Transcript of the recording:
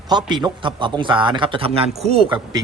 เพราะปีกนกปรับองศานะครับจะทำงานคู่กับปีก